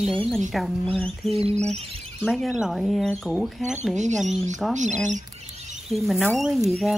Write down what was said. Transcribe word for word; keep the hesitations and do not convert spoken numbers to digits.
Để mình trồng thêm mấy cái loại củ khác để dành mình có mình ăn. Khi mình nấu cái gì ra.